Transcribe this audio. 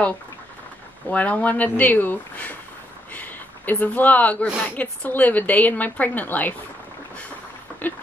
What I want to do is a vlog where Matt gets to live a day in my pregnant life.